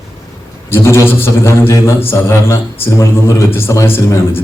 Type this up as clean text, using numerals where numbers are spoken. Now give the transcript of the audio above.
Jithu Joseph സംവിധാനം ചെയ്യുന്ന സാധാരണ സിനിമകളിൽ നിന്നൊരു വ്യത്യസ്തമായ സിനിമയാണ്.